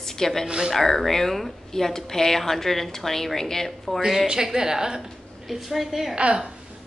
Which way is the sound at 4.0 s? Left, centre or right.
Centre.